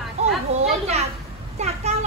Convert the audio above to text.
โอ้โห จาก